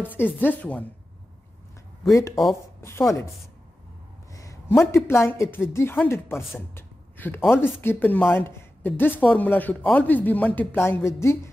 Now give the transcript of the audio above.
Is this one, weight of solids, multiplying it with the 100%. You should always keep in mind that this formula should always be multiplying with the